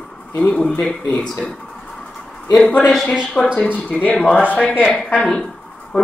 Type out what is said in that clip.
তিনি উল্লেখ পেয়েছেন। এরপরে শেষ করছেন চিঠিতে, মহাশয়কে একখানি।